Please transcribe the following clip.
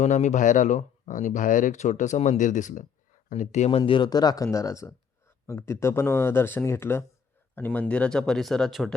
आम्ही बाहेर आलो आणि बाहेर एक छोटंसं मंदिर दिसलं आणि ते मंदिर होतं राखणदाराचं. मग तिथं पण दर्शन घेतलं आणि मंदिराच्या परिसरात छोट्या.